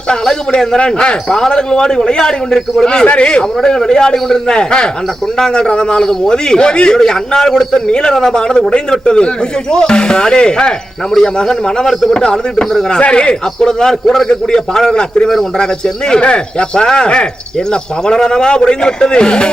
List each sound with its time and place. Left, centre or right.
0.1 s a man's voice: centre
3.6 s a man's voice: centre